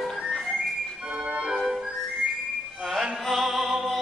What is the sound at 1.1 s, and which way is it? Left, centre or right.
Music, right.